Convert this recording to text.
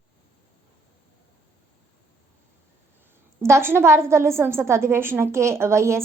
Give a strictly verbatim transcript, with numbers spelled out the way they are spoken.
ದಕ್ಷಿಣ ಭಾರತದಲ್ಲೂ ಸಂಸತ್ ಅಧಿವೇಶನಕ್ಕೆ ವೈಎಸ್.